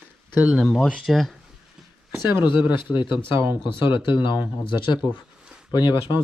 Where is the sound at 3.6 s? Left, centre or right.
Left.